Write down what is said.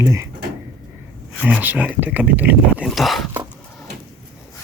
Ayan, so ito, kabit ulit natin to.